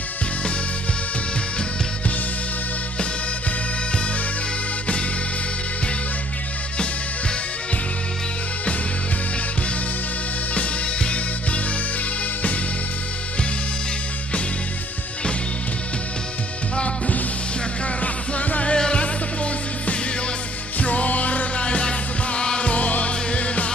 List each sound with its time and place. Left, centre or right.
10.5 s music: left
16.7 s music: left
18.8 s music: left
20.8 s music: left